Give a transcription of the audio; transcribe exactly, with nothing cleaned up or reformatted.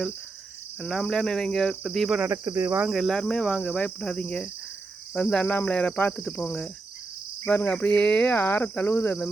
அண்ணாமலையார் நிலைங்க. இப்போ தீபம் நடக்குது, வாங்க எல்லாருமே வாங்க, பயப்படாதீங்க, வந்து அண்ணாமலையாரை பார்த்துட்டு போங்க. பாருங்கள், அப்படியே ஆற தழுவுது அந்த.